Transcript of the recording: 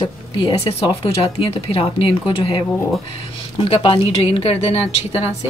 जब ये ऐसे सॉफ्ट हो जाती हैं तो फिर आपने इनको जो है वो उनका पानी ड्रेन कर देना अच्छी तरह से।